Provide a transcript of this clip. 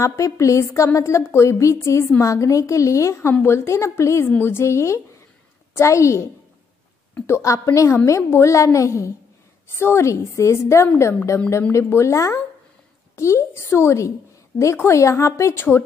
यहाँ पे प्लीज का मतलब कोई भी चीज मांगने के लिए हम बोलते हैं ना, प्लीज मुझे ये चाहिए, तो आपने हमें बोला नहीं। Sorry says Dum Dum. Dum Dum ने बोला कि सॉरी। देखो यहाँ पे छोटे।